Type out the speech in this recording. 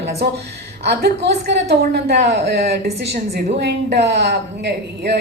So ಅದಕ್ಕೋಸ್ಕರ ತಗೊಂಡಂತ decisions ಇದು. And.